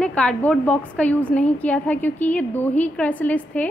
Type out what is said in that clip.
मैंने cardboard box का use नहीं किया था क्योंकि ये दो ही क्राइसलिस थे।